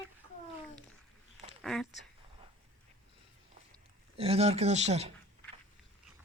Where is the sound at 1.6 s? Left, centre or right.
Centre.